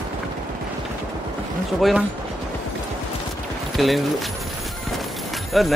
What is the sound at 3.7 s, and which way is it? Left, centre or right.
Speech, centre.